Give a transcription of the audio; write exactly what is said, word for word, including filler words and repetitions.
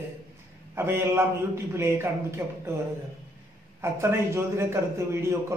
அவையெல்லாம் யூடியூப்பிலே காண்பிக்கப்பட்டு வருகிறது. அத்தனை ஜோதிட கருத்து வீடியோக்கள்.